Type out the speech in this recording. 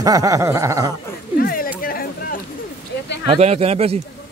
Nadie le quiere entrar. ¿Cuántos años tenés, Percy?